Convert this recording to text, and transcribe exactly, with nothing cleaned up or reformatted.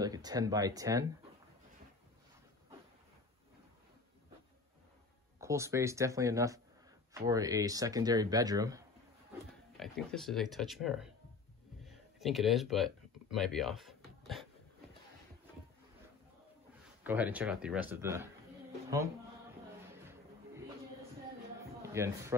Like a ten by ten. Cool space, definitely enough for a secondary bedroom. I think this is a touch mirror. I think it is, but it might be off. Go ahead and check out the rest of the home. Again, front.